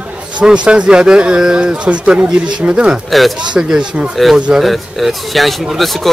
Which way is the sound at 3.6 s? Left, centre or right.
Centre.